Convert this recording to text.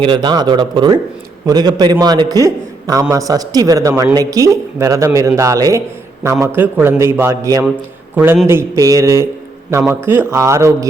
தான் அதோட பொருள். முருகப்பெருமானுக்கு நாம் சஷ்டி விரதம் அன்னைக்கு விரதம் இருந்தாலே நமக்கு குழந்தை பாக்கியம், குழந்தை பேறு, நமக்கு ஆரோக்கியம்.